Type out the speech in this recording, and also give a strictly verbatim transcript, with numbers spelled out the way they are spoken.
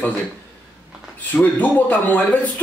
Fazer. Se o Edu botar a mão aí, ele vai destruir.